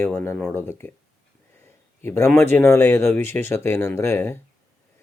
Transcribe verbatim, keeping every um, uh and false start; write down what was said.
ನೋಡೋದಕ್ಕೆ. ಈ ಬ್ರಹ್ಮ ಜಿನಾಲಯದ ವಿಶೇಷತೆ ಏನಂದರೆ.